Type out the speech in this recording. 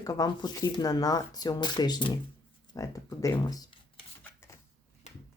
Яка вам потрібна на цьому тижні. Давайте подивимось.